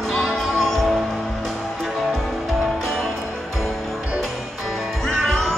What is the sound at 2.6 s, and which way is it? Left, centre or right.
Music, centre.